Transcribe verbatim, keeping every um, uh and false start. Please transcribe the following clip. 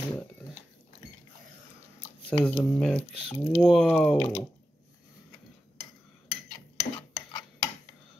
It says the mix. Whoa.